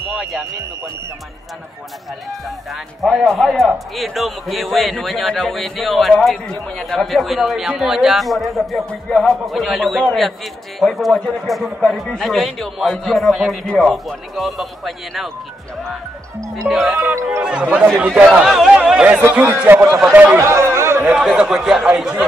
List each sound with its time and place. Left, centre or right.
3.0 s a man's voice: centre
16.6 s a man's voice: centre
16.9 s speech: right
17.4 s speech: centre
19.7 s speech: right
21.0 s speech: centre